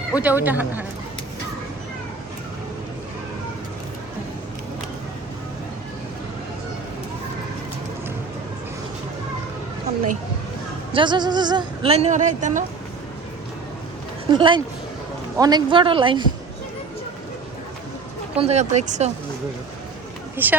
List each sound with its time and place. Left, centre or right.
0.1 s speech: centre
10.9 s speech: centre
14.3 s speech: centre
18.3 s speech: centre
20.3 s speech: centre